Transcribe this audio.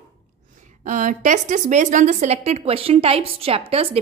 Test is based on the selected question types, chapters,